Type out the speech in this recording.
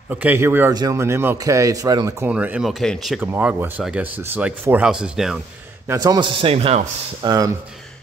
Okay, here we are, gentlemen, MLK. It's right on the corner of MLK and Chickamauga, so I guess it's like 4 houses down. Now, it's almost the same house.